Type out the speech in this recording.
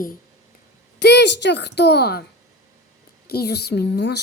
Ти ще хто? Якийсь осьмінож.